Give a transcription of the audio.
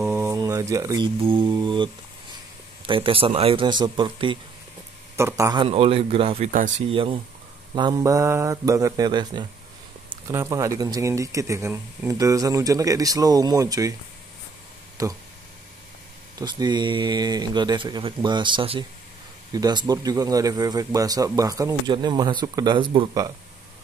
Ngajak ribut. Tetesan airnya seperti tertahan oleh gravitasi yang lambat banget netesnya. Kenapa nggak dikencengin dikit ya kan? Ini tetesan hujannya kayak di slow mo cuy. Tuh. Terus di nggak ada efek-efek basah sih. Di dashboard juga nggak ada efek-efek basah. Bahkan hujannya masuk ke dashboard pak.